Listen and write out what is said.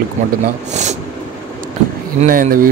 மட்டும்தான். என்ன இந்த.